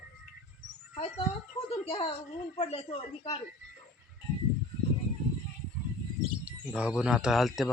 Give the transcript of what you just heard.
हाय तर खोदून घ्या, ऊन पडले तो ही काढू. भाऊ आता आलते.